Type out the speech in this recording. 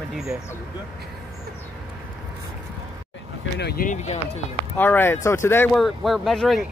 A DJ. Okay, no, you need to get on too. All right, so today we're measuring